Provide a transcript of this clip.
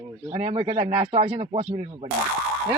અને એમાં કદાચ નાસ્તો આવશે ને 5 મિનિટમાં પડી જાય.